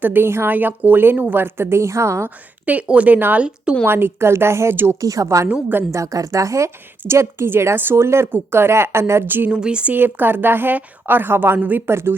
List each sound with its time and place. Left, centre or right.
0.0 s a woman's voice: right
0.5 s a woman's voice: right
1.4 s a woman's voice: right
2.9 s speech: right
3.8 s a woman's voice: right
4.9 s a woman's voice: right
5.5 s speech: right
5.9 s a woman's voice: right
7.1 s a woman's voice: right
9.2 s a woman's voice: right
9.5 s speech: centre
9.9 s a woman's voice: right
11.9 s a woman's voice: right